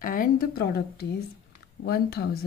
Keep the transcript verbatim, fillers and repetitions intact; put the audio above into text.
And the product is one thousand.